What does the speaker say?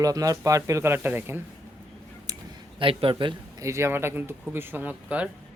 আপনার পার্পেল কালারটা দেখেন, লাইট পার্পেল। এই জামাটা কিন্তু খুবই চমৎকার।